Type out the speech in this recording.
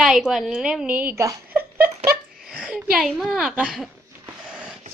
ญ่กว่าเล่มนี้อีกอะ ใหญ่มากอะ